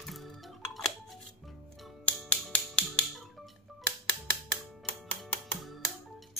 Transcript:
(no speech)